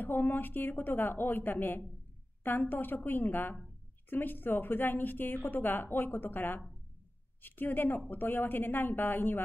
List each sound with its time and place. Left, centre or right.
0.0 s a woman's voice: left